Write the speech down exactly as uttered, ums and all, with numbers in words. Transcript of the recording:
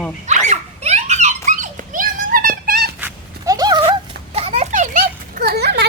എടി, ഓ, കടൽ പെണ്ണെ കൊള്ളാം.